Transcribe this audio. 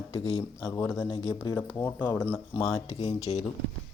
മാറ്റുകയും അതുപോലെ തന്നെ ഗബ്രിയുടെ ഫോട്ടോ അവിടുന്ന് മാറ്റുകയും ചെയ്തു.